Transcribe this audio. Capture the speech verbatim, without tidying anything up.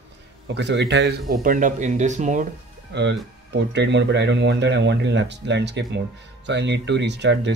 Okay, so it has opened up in this mode, uh, portrait mode, but I don't want that. I want it in landscape mode. So I need to restart this.